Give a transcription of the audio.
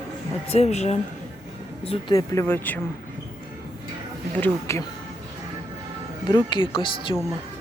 А це вже з утеплювачем брюки. Брюки і костюми.